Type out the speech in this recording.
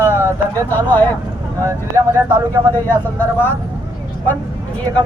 धंदे चालू आहेत जिल्ह्यामध्ये, तालुक्यामध्ये या संदर्भात, पण ही एका.